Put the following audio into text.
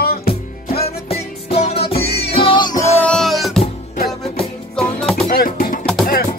Everything's gonna be alright. Everything's gonna be. Hey, hey.